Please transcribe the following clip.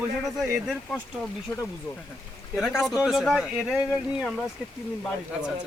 বিষয়টা তো এদের কষ্ট বিষয়টা বুঝো। এরা কাজ করতেছে, হ্যাঁ। এদের নিয়ে আমরা আজকে 3 দিন বাড়ি।